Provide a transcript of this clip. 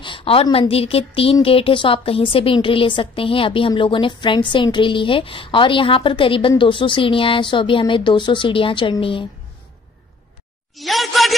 और मंदिर के 3 गेट है, सो आप कहीं से भी एंट्री ले सकते हैं। अभी हम लोगों ने फ्रंट से एंट्री ली है और यहाँ पर करीबन 200 सीढ़ियाँ हैं, सो अभी हमें 200 सीढ़ियाँ चढ़नी है।